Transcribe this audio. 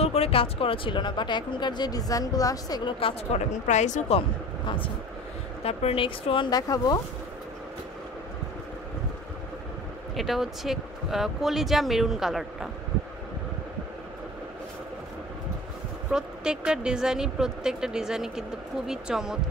করে কাজ করা ছিল না, বাট এখনকার যে ডিজাইনগুলো আসছে এগুলো কাজ করে এবং প্রাইসও কম। আচ্ছা, তারপরে নেক্সট ওয়ান দেখাবো। এটা হচ্ছে কলিজা মেরুন কালারটা। প্রত্যেকটা ডিজাইনই কিন্তু খুবই চমৎকার।